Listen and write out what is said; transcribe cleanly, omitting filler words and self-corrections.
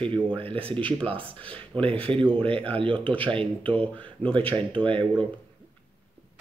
Inferiore, l'S10 Plus non è inferiore agli 800-900 euro.